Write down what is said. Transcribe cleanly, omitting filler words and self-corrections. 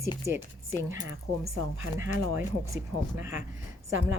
17 สิงหาคม 2566 นะคะสำหรับ